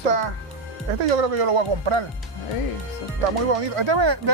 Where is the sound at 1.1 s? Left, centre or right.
Right.